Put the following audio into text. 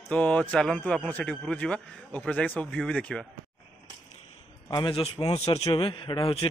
ତ ଚାଲନ୍ତୁ, ଆପଣ ସେଠି ଉପରକୁ ଯିବା, ଉପରେ ଯାଇକି ସବୁ ଭ୍ୟୁ ବି ଦେଖିବା। ଆମେ ଜଷ୍ଟ ପହଞ୍ଚି ସାରିଛୁ ଏବେ। ଏଇଟା ହେଉଛି।